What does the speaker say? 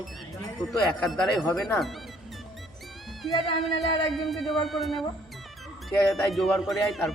তো তো একার দ্বারাই হবে না। ঠিক আছে, আমি নাহলে আর একজনকে জোগাড় করে নেব। ঠিক আছে, তাই জোগাড় করে আয়। তারপর।